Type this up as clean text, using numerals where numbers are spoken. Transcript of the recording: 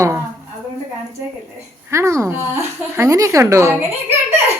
അതുകൊണ്ട് കാണിച്ചേക്കല്ലേ. ആണോ? അങ്ങനെയൊക്കെ ഉണ്ടോ? അങ്ങനെയൊക്കെ ഉണ്ട്.